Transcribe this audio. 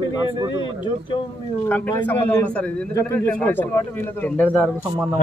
అనేది జోక్యం కంపెనీకి సంబంధం ఉన్నది సార్ ఇది. ఎందుకంటే టెండర్ వేసారు కాబట్టి వీళ్ళతో టెండర్ దారుకు సంబంధం.